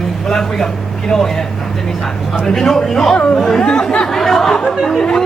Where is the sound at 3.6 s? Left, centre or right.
Centre.